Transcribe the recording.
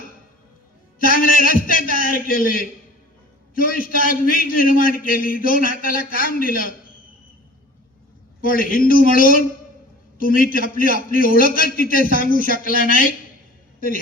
चांगले रस्ते तयार केले, 24 तास वीज निर्माण केली, दोन हाताला काम दिलं. पण हिंदू म्हणून तुम्ही आपली आपली ओळखच तिथे सांगू शकला नाही. तर.